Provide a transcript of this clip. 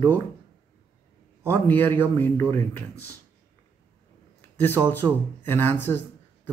Door or near your main door entrance. This also enhances the